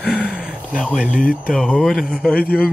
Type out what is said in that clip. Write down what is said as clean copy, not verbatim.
La abuelita ahora. Ay, Dios.